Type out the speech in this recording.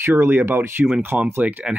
purely about human conflict and